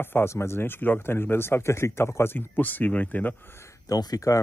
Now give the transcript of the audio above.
Fácil, mas a gente que joga tênis de mesa sabe que ali tava quase impossível, entendeu? Então fica.